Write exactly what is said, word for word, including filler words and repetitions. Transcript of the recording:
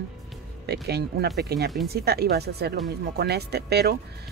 Pequeñ-, una pequeña pincita, y vas a hacer lo mismo con este, pero